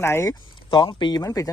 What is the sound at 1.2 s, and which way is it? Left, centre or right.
Speech, left.